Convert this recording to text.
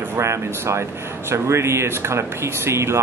of RAM inside, so it really is kind of PC-like.